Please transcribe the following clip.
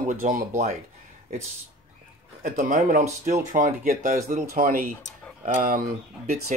On the blade. It's at the moment I'm still trying to get those little tiny bits.